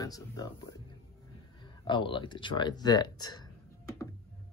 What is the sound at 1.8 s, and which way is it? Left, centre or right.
Speech, centre.